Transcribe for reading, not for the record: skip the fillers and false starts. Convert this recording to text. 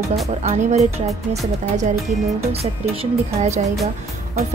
और आने वाले ट्रैक में ऐसा बताया जा रहा है कि इन दोनों को सेपरेशन दिखाया जाएगा और।